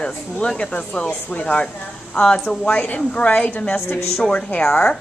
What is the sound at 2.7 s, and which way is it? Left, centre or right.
A woman's voice, left.